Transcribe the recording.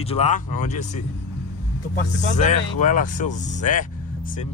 Vídeo lá, onde esse Tô participando Zé também. Ruela, seu Zé, você